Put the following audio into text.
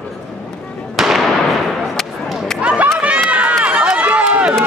Auf geht's!